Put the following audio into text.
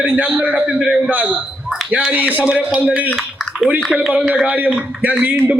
ഞങ്ങളുടെ പിന്തുണയുണ്ടാകും. ഞാൻ ഈ സമരപ്പന്തലിൽ ഒരിക്കൽ പറഞ്ഞ കാര്യം ഞാൻ വീണ്ടും.